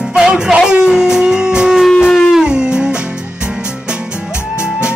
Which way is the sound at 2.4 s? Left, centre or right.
Centre.